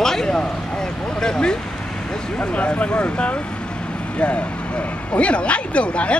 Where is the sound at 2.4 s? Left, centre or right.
Left.